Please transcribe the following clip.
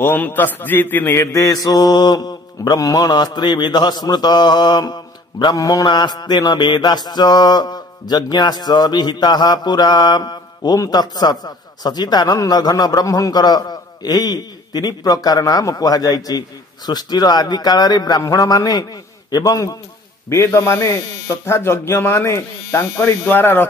ଓମ୍ ତସ୍ଜିତି ନିର୍ଦ୍ଦେଶୋ ବ୍ରହ୍ମଣ ସ୍ତ୍ରୀବିଧଃ ସ୍ମୃତଃ ବ୍ରାହ୍ମଣାସ୍ତେନ ବେଦାଶ୍ଚ ଯଜ୍ଞାଶ୍ଚ ବିହିତାଃ ପୁରା। ଓମ୍ ତତ୍ସତ୍ ସଚିତାନନ୍ଦ ଘନ ବ୍ରହ୍ମଙ୍କର ଏହି ତିନି ପ୍ରକାର ନାମ କୁହାଯାଇଛି। ସୃଷ୍ଟିର ଆଦି କାଳରେ ବ୍ରାହ୍ମଣମାନେ ଏବଂ ବେଦମାନେ ତଥା ଯଜ୍ଞମାନେ ତାଙ୍କରି ଦ୍ୱାରା।